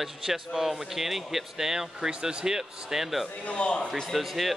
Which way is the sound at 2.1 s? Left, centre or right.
Right.